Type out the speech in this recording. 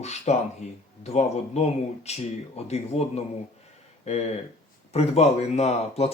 Штанги два в одному чи один в одному. Придбали на платформі.